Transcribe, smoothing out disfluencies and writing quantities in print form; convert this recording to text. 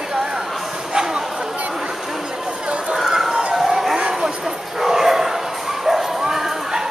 너무 멋있다.